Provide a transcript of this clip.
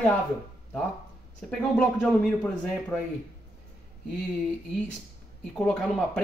Tá? Você pegar um bloco de alumínio, por exemplo, aí e colocar numa